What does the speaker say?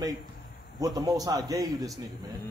What the Most High gave this nigga, man.